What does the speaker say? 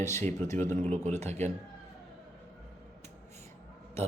সেই প্রতিবেদনগুলো করে থাকেন। তার।